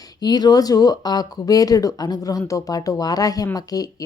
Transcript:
ఈరోజు ఆ కుబేరుడు అనుగ్రహంతో పాటు వారాహ్యమ్మకి.